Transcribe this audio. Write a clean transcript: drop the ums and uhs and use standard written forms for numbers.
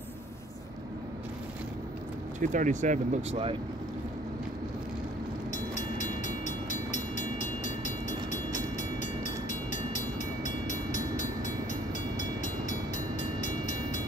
237 looks like.